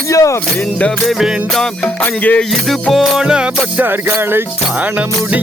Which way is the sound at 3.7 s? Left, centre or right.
Right.